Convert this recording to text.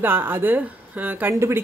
അത് കണ്ടുപിടിക്കാൻ.